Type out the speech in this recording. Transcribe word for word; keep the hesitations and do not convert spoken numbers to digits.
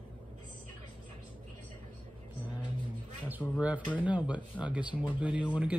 And that's where we're at for right now, but I'll get some more video when it gets.